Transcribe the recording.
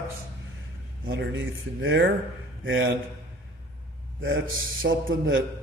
Underneath in there, and that's something that